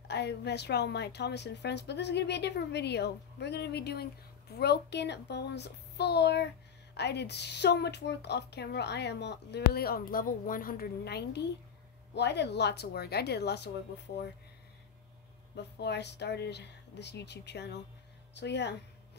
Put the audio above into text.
I messed around with my Thomas and Friends, but this is going to be a different video. We're going to be doing Broken Bones 4. I did so much work off camera. I am literally on level 190. Well, I did lots of work. I did lots of work before I started this YouTube channel. So yeah.